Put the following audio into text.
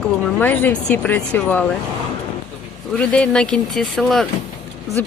Ми майже всі працювали. У людей на кінці села.